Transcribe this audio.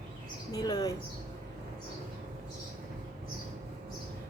นี่เลย